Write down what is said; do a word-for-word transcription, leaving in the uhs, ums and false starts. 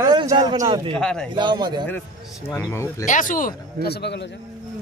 दाल बना दे। हिलाओ मत यार। ऐसु तस बगल हो जा।